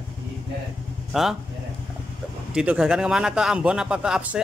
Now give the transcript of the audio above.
Hah? Ditugaskan kemana? Ke Ambon apa ke